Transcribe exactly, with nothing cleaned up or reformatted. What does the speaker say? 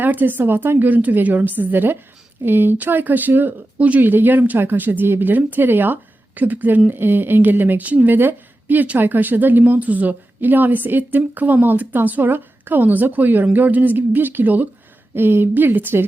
Ertesi sabahtan görüntü veriyorum sizlere. Çay kaşığı ucu ile yarım çay kaşığı diyebilirim. Tereyağı köpüklerini engellemek için ve de bir çay kaşığı da limon tuzu ilavesi ettim. Kıvam aldıktan sonra kavanoza koyuyorum. Gördüğünüz gibi bir kiloluk bir litrelik.